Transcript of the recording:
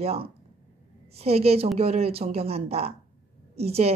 세계 종교를 존경한다. 이제.